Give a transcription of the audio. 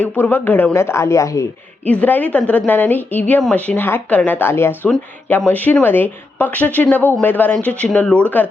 पूर्वक घडवण्यात आली आहे. इस्रायली तंत्रज्ञानाने EVM machine hack करण्यात आले असून या मशीनमध्ये पक्षचिन्ह व उमेदवारांचे चिन्ह लोड.